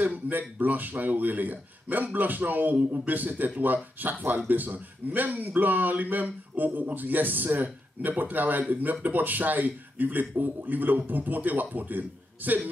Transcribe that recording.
Nèg blanch lan yo rele a. Menm blanch lan ou bese tèt ou a chak fwa l bese. Menm blan li menm ou di yes sir, nenpòt travay, nenpòt chay li vle ou pou pote, w ap pote l. Se.